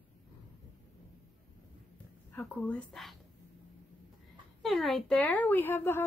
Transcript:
How cool is that? And right there we have the